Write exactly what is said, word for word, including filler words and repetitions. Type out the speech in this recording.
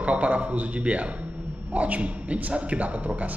O parafuso de biela. Ótimo, a gente sabe que dá para trocar.